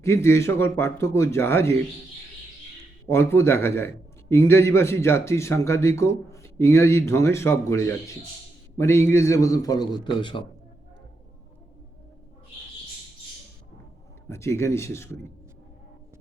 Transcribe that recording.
কিন্তু এ সকল পার্থক্য জাহাজে অল্প দেখা যায়। ইংরাজিভাষী যাত্রীর সংখ্যাধিক্য, ইংরাজির ঢঙে সব গড়ে যাচ্ছে, মানে ইংরেজদের মতন ফলো করতে হবে সব। আচ্ছা, এখানেই শেষ করি।